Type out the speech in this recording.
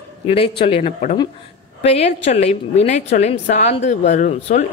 இடைச்சொல் எனப்படும். பெயர் சொல்லையும் வினைச்சொல்லையும் சார்ந்து வரும் சொல்.